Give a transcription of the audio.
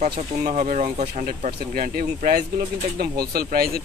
5 হাত ওড়না হবে, রং কস 100% গ্যারান্টি। এবং প্রাইসগুলো কিন্তু একদম হোলসেল প্রাইসে।